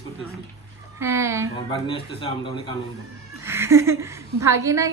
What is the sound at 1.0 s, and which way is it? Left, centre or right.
Speech, centre.